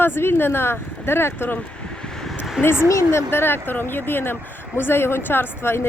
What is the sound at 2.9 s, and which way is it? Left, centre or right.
Speech, left.